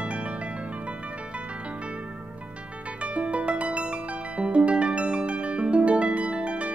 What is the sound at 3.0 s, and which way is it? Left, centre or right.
Music, right.